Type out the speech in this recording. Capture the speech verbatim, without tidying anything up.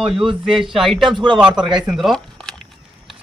Use చేసే items కూడా వాడతారు గైస్ ఇందులో.